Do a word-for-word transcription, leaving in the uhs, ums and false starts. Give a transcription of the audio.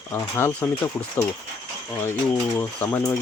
ಹಾಲು ಸಮೇತ ಕುಡಿಸ್ತವೆ. ಇವು ಸಾಮಾನ್ಯವಾಗಿ.